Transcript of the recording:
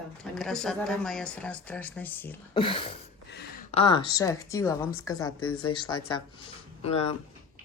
Красота моя страшна сила. А, ще хотіла вам сказати, зайшла ця.